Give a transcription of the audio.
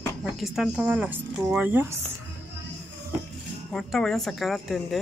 Aquí están todas las toallas. Ahorita voy a sacar a tender.